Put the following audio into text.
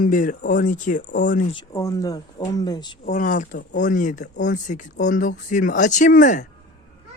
11, 12, 13, 14, 15, 16, 17, 18, 19, 20. Açayım mı?